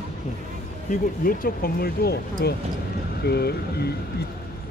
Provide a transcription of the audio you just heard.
그리고 이쪽 건물도 이